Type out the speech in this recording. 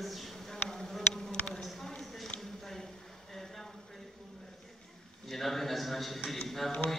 Z Szpitala Dorotą Kąkolewską. Jesteśmy tutaj w ramach projektu Uniwersytetu. Dzień dobry, nazywam się Filip Nawój.